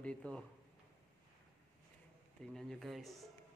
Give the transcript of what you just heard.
Dito. Tingnan nyo guys.